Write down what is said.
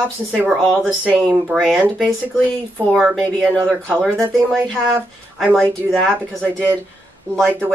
Since they were all the same brand, basically, for maybe another color that they might have. I might do that because I did like the way